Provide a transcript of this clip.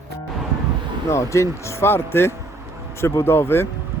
No, dzień czwarty przebudowy.